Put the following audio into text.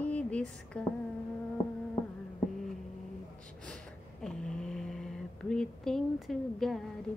Discouraged. Everything to God.